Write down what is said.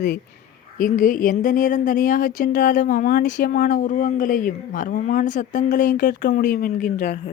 இங்கு எந்த நேரம் தனியாகச் சென்றாலும் அமானுஷ்யமான உருவங்களையும் மர்மமான சத்தங்களையும் கேட்க முடியும் என்கின்றார்கள்.